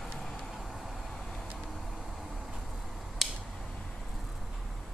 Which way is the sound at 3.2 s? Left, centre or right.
Centre.